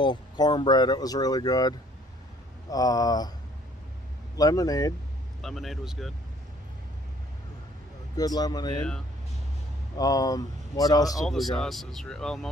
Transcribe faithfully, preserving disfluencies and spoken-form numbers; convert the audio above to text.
Cornbread, it was really good. Uh, lemonade. Lemonade was good. Good lemonade. Yeah. Um, what else did So, all the we got? sauces. Well,